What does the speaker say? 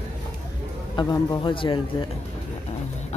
अब हम बहुत जल्द।